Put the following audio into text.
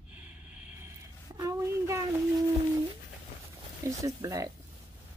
I ain't got one. It's just black.